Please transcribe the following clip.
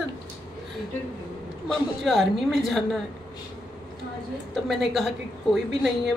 माँ मुझे आर्मी में जाना है। तो मैंने कहा कि कोई भी नहीं है।